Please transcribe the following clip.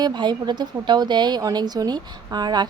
ভাইফোঁটাতে ফোঁটাও দেয় অনেকজনই। আর।